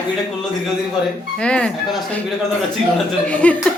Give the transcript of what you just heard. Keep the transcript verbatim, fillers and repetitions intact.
বিয়েটা করলো দীর্ঘদিন পরে। হ্যাঁ। এখন আসলে বিয়ে করা দরকার ছিল ওনার জন্য।